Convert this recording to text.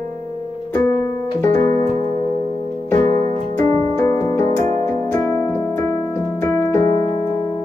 (no speech)